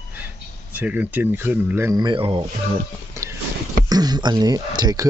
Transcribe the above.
Check engine ขึ้นเร่งไม่ออกนะครับ อันนี้ใช้เครื่อง